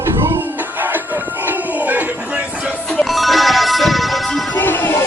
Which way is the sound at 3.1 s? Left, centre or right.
Centre.